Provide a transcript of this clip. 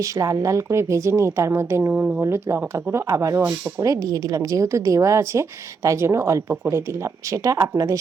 লাল লাল করে ভেজে নিয়ে তার মধ্যে নুন, হলুদ, লঙ্কা গুঁড়ো আবারও অল্প করে দিয়ে দিলাম। যেহেতু দেওয়া আছে তাই জন্য অল্প করে দিলাম, সেটা আপনাদের।